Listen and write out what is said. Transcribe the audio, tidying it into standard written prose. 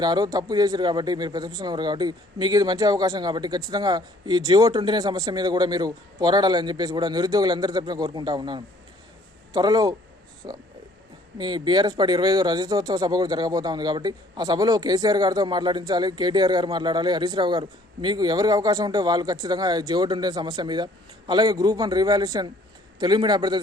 ఆ రోజు తప్పు చేశారు కాబట్టి, మీరు ప్రతిపక్షంలో ఉన్నారు కాబట్టి మీకు ఇది మంచి అవకాశం కాబట్టి ఖచ్చితంగా ఈ జియో 29 సమస్య మీద కూడా మీరు పోరాడాలని చెప్పేసి కూడా నిరుద్యోగులందరి తరపున కోరుకుంటా ఉన్నాను. త్వరలో మీ బీఆర్ఎస్ పార్టీ 25 రజతోత్సవ సభ కూడా జరగబోతా ఉంది కాబట్టి ఆ సభలో కేసీఆర్ గారితో మాట్లాడించాలి, కేటీఆర్ గారు మాట్లాడాలి, హరీష్ రావు గారు, మీకు ఎవరికి అవకాశం ఉంటే వాళ్ళు ఖచ్చితంగా జియో 29 సమస్య మీద, అలాగే group 1 revaluation Telugu medium అభ్యర్థుల.